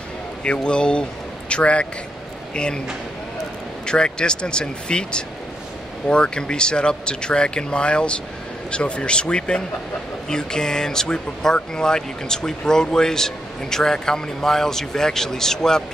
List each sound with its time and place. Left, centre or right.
0.4 s speech: centre
3.8 s speech: centre